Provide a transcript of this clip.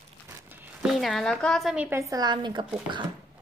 นี่นะ แล้วก็จะมีเป็นสไลม์1กระปุกค่ะ